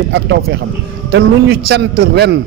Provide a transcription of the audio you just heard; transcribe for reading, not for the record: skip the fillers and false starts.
Ak tawfeexam te lu ñu sant ren.